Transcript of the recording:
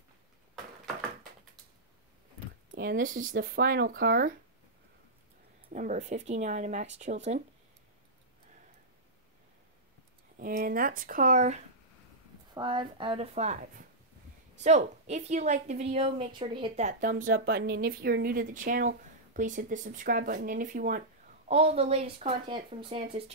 And this is the final car, number 59 of Max Chilton. And that's car 5 out of 5. So, if you liked the video, make sure to hit that thumbs up button. And if you're new to the channel, please hit the subscribe button. And if you want all the latest content from Santa's